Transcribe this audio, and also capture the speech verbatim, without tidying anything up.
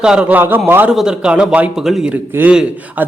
காரர்களாக மாறுவதற்கான வாய்ப்புகள் இருக்கு.